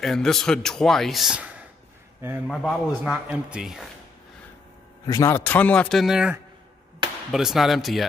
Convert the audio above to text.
And this hood twice, and my bottle is not empty. There's not a ton left in there, but it's not empty yet.